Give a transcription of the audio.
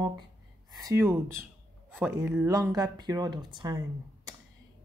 Filled for a longer period of time.